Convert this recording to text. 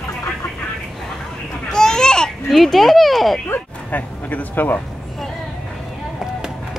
You did it! Hey, look at this pillow.